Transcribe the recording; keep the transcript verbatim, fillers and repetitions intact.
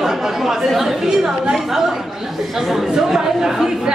السفينة الله يسترك. ثم انه في.